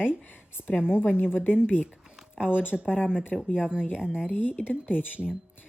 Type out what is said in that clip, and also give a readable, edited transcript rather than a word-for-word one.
Спрямовані в один бік, а отже, параметри уявної енергії ідентичні.